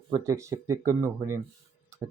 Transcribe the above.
शक्ती कमी होणे.